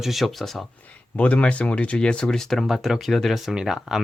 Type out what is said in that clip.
주시옵소서. 모든 말씀 우리 주 예수 그리스도를 받들어 기도드렸습니다. 아멘.